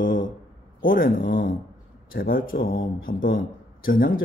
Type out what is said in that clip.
올해는 제발 좀 한번 전향적.